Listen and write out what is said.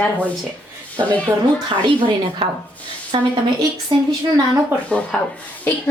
હોય છે. તમે ઘરનું થાળી ભરીને ખાઓ, સામે તમે એક સેન્ડવિચનો નાનો કટકો ખાઓ, એક.